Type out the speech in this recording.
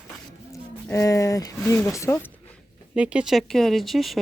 Bingo Soft. Leke çakı arıcı.